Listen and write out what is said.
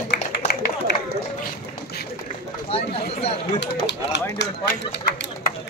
Point.